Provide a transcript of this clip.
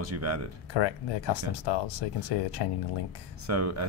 You've added. Correct, they're custom styles. So you can see they're changing the link. So